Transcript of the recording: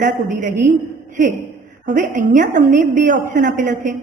કૂદી રહી છે. હવે અહીંયા તમને બે ઓપ્શન આપેલા છે.